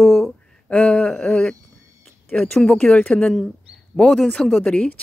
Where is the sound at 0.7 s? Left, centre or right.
Centre.